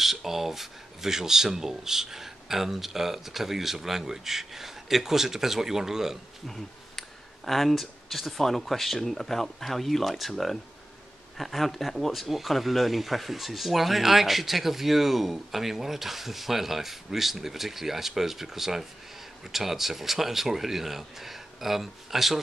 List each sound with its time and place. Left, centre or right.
0.0 s speech: centre
6.4 s speech: centre